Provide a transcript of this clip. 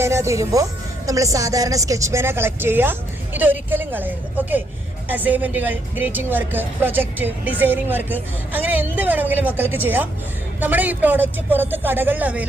പേന തീരുമ്പോൾ നമ്മൾ സാധാരണ സ്കെച്ച് പേന കളക്ട് ചെയ്യുക. ഇതൊരിക്കലും കളയരുത്. ഓക്കെ, അസൈൻമെന്റുകൾ, greeting work, project, designing work, അങ്ങനെ എന്ത് വേണമെങ്കിലും മക്കൾക്ക് ചെയ്യാം. നമ്മുടെ ഈ പ്രോഡക്റ്റ് പുറത്ത് കടകളിൽ അവൈലബിൾ.